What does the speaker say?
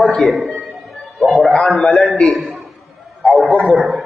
کې په قرآن ملنډې او کفر.